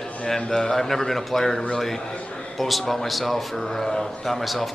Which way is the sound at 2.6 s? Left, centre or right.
Centre.